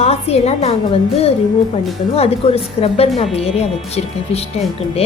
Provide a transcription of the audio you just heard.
பாசியெல்லாம் நாங்கள் வந்து ரிமூவ் பண்ணிக்கணும். அதுக்கு ஒரு ஸ்க்ரப்பர் நான் வேறையாக வச்சுருக்கேன் ஃபிஷ் டேங்க்குண்டு.